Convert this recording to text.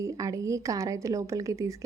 అడిగి కార్ అయితే లోపలికి తీసుకు.